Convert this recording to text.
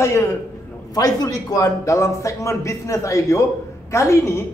Saya Faizul Ikhwan dalam segmen Bisnes Ailio. Kali ini